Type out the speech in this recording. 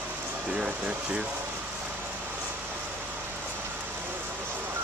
See right there too.